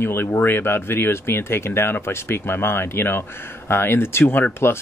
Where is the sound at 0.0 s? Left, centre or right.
Left.